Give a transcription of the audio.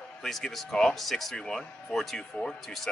Please give us a call, 631-424-27.